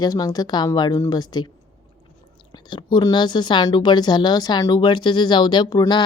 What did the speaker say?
मागचं काम वाढून बसते. तर पूर्ण असं सांडुबड झालं. सांडुबडचं जे जाऊ द्या, पूर्ण.